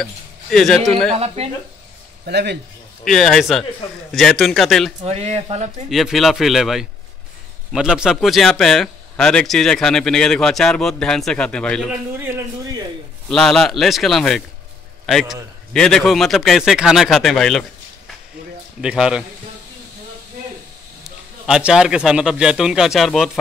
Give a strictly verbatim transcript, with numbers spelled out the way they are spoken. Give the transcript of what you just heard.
ये जैतून है, फलाफिल। ये है सर जैतून का तेल, और ये फलाफिल, ये फिलाफिल है भाई। मतलब सब कुछ यहाँ पे है, हर एक चीज़ है खाने पीने के। देखो अचार बहुत ध्यान से खाते हैं भाई लोग। लंडूरी है, लंडूरी है। ला ला लेश कलाम है एक, एक ये देखो मतलब कैसे खाना खाते हैं भाई लोग, दिखा रहे हैं अचार के साथ। मतलब जैतून का अचार बहुत।